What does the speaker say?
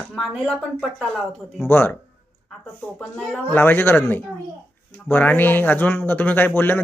मानेला पण पट्टा लावत होते. आता तो पण नाही लावत. लावायची गरज नाही. बरं, आणि अजून तुम्ही काही बोलले ना?